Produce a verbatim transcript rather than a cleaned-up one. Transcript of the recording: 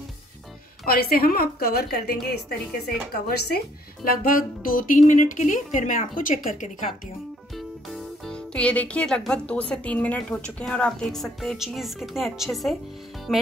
और इसे हम अब कवर कर देंगे इस तरीके से एक कवर से लगभग दो तीन मिनट के लिए। फिर मैं आपको चेक करके दिखाती हूँ। तो ये देखिए लगभग दो से तीन मिनट हो चुके हैं और आप देख सकते हैं चीज़ कितने अच्छे से।